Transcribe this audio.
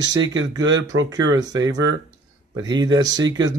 Seeketh good procureth favor, but he that seeketh